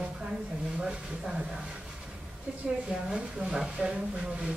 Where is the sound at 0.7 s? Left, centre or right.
Centre.